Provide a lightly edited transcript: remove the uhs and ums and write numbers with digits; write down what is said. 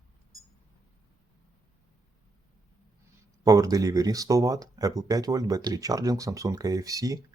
Power Delivery 100 Вт, Apple 5 вольт, Battery Charging, Samsung AFC.